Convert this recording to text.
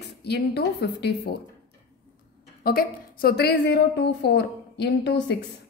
Into 54. Okay, so 3024 into 6.